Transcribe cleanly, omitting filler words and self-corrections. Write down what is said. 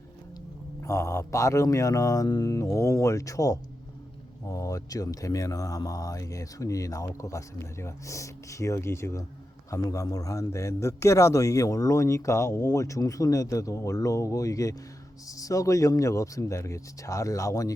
빠르면은 5월 초 쯤 되면은 아마 이게 순이 나올 것 같습니다. 제가 기억이 지금 가물가물하는데 늦게라도 이게 올라오니까 5월 중순에도 올라오고 이게 썩을 염려가 없습니다. 이렇게 잘 나오니까.